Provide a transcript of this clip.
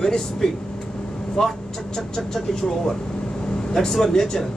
Very speed. Fast, chuck, chuck, chuck, chuck, it should over. That's your nature.